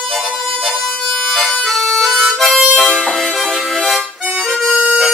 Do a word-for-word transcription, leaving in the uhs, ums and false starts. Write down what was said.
(no speech)